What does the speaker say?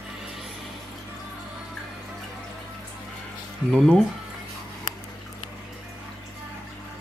Nono.